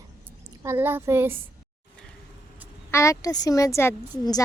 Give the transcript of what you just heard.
আল্লাহ হাফেজ। আর একটা সিমের জাত।